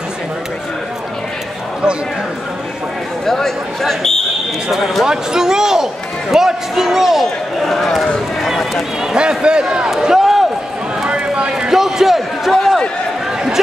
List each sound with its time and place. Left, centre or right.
3.3 s speech: centre
5.0 s speech: centre
7.6 s speech: centre
9.1 s a man's voice: centre
11.1 s a sound: right
11.7 s a man's voice: centre